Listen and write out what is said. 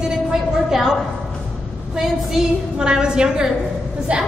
Didn't quite work out. Plan C, when I was younger, was to